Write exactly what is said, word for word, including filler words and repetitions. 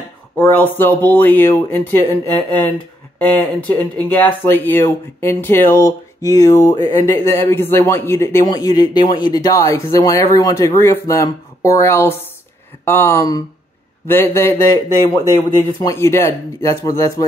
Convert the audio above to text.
Or else they'll bully you into and and and and, and, and gaslight you until you and they, they, because they want you to they want you to they want you to die, because they want everyone to agree with them, or else um they they they they they, they just want you dead. That's what that's what.